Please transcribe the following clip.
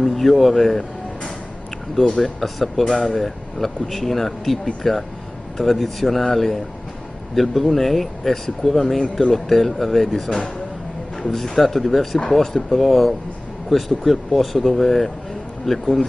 Migliore dove assaporare la cucina tipica tradizionale del Brunei è sicuramente l'Hotel Radisson. Ho visitato diversi posti, però questo qui è il posto dove le condizioni.